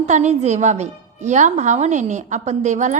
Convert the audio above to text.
भगवंताने जेवावे या भावनेने आपण देवाला.